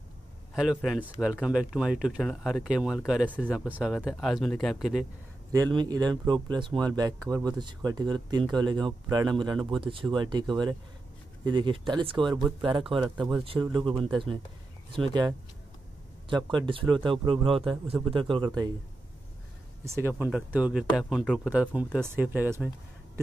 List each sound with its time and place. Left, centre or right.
0.6 s speech: centre
5.5 s speech: centre
16.3 s speech: centre
19.8 s speech: centre